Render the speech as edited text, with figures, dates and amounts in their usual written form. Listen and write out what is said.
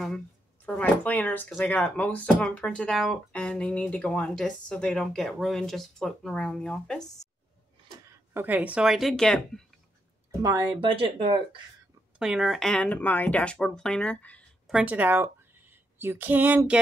For my planners, because I got most of them printed out and they need to go on discs so they don't get ruined just floating around the office. Okay, so I did get my budget book planner and my dashboard planner printed out. You can get